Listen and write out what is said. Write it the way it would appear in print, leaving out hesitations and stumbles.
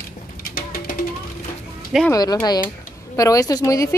Déjame verlo, Ryan. Pero esto es muy difícil.